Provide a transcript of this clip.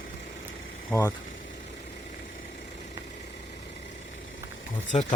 От. Оце так.